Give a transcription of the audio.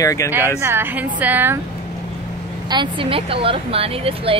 Here again, guys. And handsome. And she make a lot of money, this lady.